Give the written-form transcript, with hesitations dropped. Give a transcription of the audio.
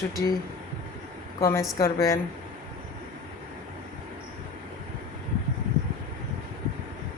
ত্রুটি কমেন্টস করবেন।